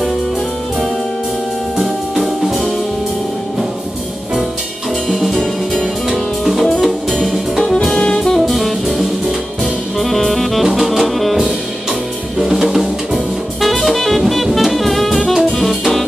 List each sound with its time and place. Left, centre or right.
1.8 s music: centre
5.0 s music: centre
5.4 s music: centre
6.6 s music: centre
7.9 s saxophone: left
8.4 s music: centre
12.4 s jazz: centre